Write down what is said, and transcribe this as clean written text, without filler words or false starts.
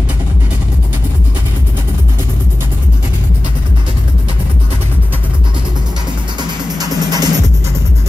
(no speech)